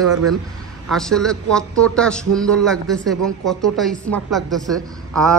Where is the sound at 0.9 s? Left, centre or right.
Centre.